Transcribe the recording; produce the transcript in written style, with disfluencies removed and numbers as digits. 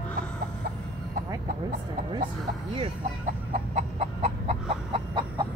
I like the rooster. The rooster's beautiful.